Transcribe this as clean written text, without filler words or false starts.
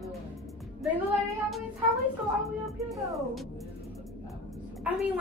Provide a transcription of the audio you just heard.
They look like they have waist. Her waist go all the way up here though. I mean,